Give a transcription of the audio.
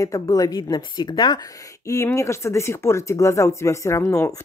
Это было видно всегда. И мне кажется, до сих пор эти глаза у тебя все равно в